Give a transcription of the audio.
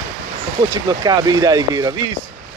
A kocsiknak kb. Idáig ér a víz.